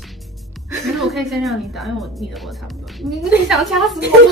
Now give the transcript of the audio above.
其实我可以先让你打，因为你的我差不多。你想掐死我？